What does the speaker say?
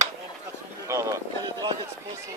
Ono kad smo mi, Da. Kad je Dragec poslao.